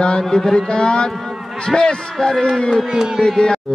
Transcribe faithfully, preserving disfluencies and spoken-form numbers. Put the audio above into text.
Dan diberikan smash dari tim B G.